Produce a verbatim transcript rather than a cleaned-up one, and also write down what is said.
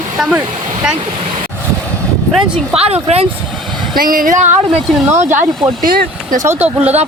Tamil. Thank you friends. இங்கே பாருங்கள் friends, நாங்கள் இங்கே தான் ஆடு மேய்ச்சிருந்தோம். ஜாரி போட்டு இந்த சவுத் புல்ல தான்.